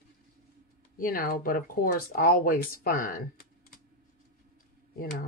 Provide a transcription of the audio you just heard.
You know, but of course, always fun. You know.